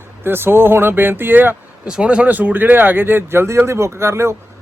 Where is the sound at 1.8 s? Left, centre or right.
Centre; by 4.3 s right.